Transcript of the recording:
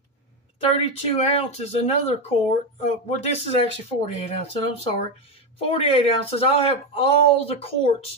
32 ounces, another quart. Well, this is actually 48 ounces. I'm sorry. 48 ounces. I'll have all the quarts.